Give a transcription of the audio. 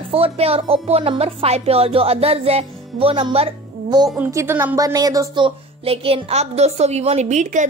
4 पे और Oppo number 5 पे, और जो अदर्स है वो उनकी तो नंबर नहीं है दोस्तों। लेकिन अब दोस्तों वीवो ने बीट कर।